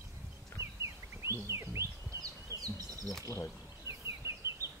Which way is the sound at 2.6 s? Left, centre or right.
Right.